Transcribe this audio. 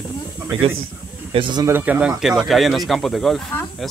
Es que esos son de los que andan, que los que hay en los campos de golf.